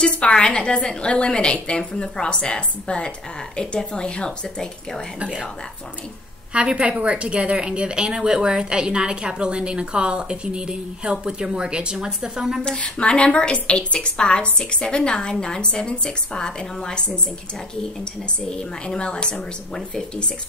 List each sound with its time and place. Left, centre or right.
0.1 s a woman's voice: centre
6.5 s a woman's voice: right
12.6 s a woman's voice: left
18.5 s a woman's voice: centre